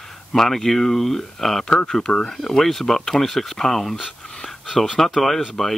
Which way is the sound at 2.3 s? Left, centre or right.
Centre.